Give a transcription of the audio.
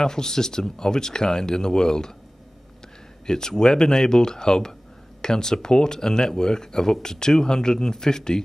Powerful system of its kind in the world. Its web-enabled hub can support a network of up to 250